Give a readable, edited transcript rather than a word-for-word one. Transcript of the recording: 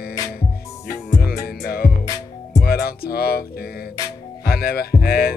You really know what I'm talking. I never had.